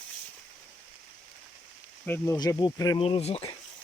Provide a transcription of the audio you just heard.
Видно, вже був приморозок.